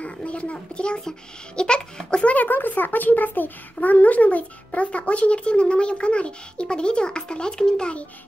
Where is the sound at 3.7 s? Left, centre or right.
Left.